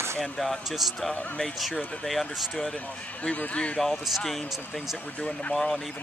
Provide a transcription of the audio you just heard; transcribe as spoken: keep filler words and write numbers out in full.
And uh, just uh, made sure that they understood, and we reviewed all the schemes and things that we're doing tomorrow, and even